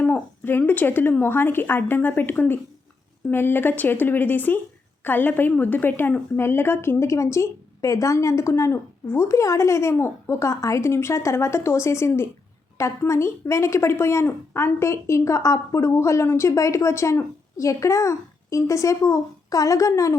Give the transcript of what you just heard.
రెండు చేతులు మొహానికి అడ్డంగా పెట్టుకుంది. మెల్లగా చేతులు విడదీసి కళ్ళపై ముద్దు పెట్టాను. మెల్లగా కిందకి వంచి పెదాల్ని అందుకున్నాను. ఊపిరి ఆడలేదేమో ఒక 5 నిమిషాల తర్వాత తోసేసింది. టక్మని వెనక్కి పడిపోయాను. అంతే, ఇంకా అప్పుడు ఊహల్లో నుంచి బయటకు వచ్చాను. ఎక్కడా ఇంతసేపు కలగన్నాను.